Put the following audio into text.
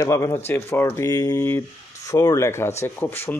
পাবেন হচ্ছে 44 লেখা আছে, খুব সুন্দর।